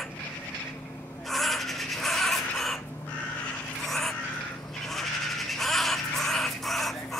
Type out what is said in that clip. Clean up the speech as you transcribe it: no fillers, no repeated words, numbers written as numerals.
(no speech)